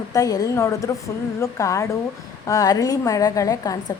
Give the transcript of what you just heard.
ಎಲ್ಲಿ ನೋಡಿದ್ರು ಫುಲ್ಲು ಕಾಡು, ಅರಳಿ ಮರಗಳೇ ಕಾಣಿಸುತ್ತೆ.